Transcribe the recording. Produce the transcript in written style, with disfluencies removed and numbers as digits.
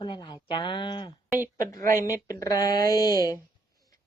คุณหลายๆ จ้า ไม่เป็นไร ไม่เป็นไร